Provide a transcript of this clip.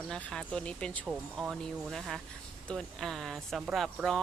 นะคะ ตัวนี้เป็นโฉม All New นะคะ ตัวสำหรับล้อ